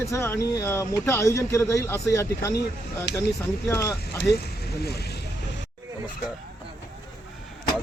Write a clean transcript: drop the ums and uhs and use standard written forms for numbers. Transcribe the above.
आणि मोठं आयोजन केलं जाईल असं या ठिकाणी त्यांनी सांगितलं आहे. धन्यवाद. नमस्कार. आज